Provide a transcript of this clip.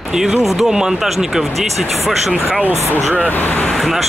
Иду в дом монтажников 10, Fashion House, уже к нашей.